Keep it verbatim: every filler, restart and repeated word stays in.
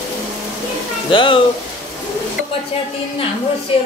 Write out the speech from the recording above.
जाऊ। कक्षा तिन हाम्रो।